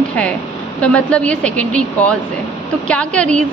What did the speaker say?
है तो मतलब ये सेकेंडरी कॉज है। तो क्या क्या रीज़न।